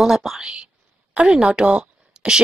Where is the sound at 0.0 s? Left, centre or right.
Centre.